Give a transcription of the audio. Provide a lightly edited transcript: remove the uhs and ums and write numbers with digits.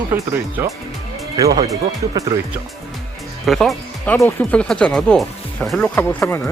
큐팩 들어있죠. 베어하이드도 큐팩 들어있죠. 그래서 따로 큐팩 사지 않아도, 자, 헬로카봇 사면은.